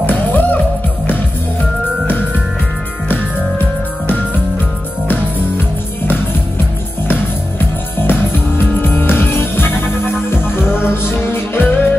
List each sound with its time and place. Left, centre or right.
0.3 s music: left
8.0 s music: left